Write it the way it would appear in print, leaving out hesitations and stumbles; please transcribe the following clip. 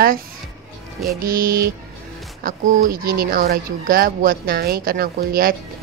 Jadi aku izinin Aura juga buat naik karena aku lihat.